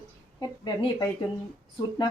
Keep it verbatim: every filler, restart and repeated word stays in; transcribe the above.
เฮ็ดแบบนี้ไปจนสุดนะ